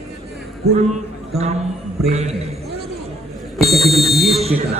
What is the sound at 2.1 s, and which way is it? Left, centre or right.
Speech, right.